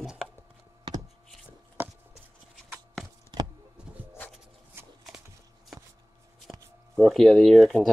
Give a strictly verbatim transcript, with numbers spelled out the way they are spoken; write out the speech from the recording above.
Rookie of the Year contender.